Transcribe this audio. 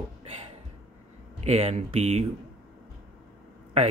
And be, I